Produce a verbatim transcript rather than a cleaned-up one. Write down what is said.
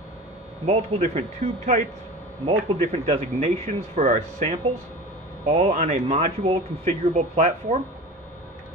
Multiple different tube types, multiple different designations for our samples, all on a module configurable platform.